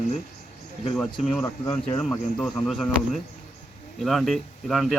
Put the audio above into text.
ఇక్కడికి వచ్చి మేము రక్తదానం చేయడం మాకు ఎంతో సంతోషంగా ఉంది. ఇలాంటి.